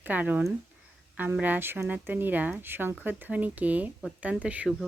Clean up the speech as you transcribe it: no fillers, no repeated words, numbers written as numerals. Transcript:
কারণ আমরা সনাতনীরা শঙ্খধ্বনিকে অত্যন্ত শুভ।